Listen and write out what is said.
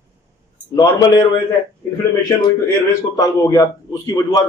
Normal Airways है, inflammation हुई तो एयरवेज को तंग हो गया, उसकी वजूहात।